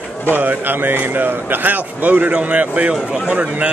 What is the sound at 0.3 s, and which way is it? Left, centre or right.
A man's voice, right.